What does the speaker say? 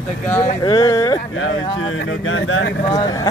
The guy. Yeah, we chill in Uganda.